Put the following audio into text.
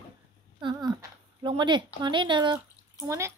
ลงมาดิ มานี่เร็วๆ ลงมาเนี่ย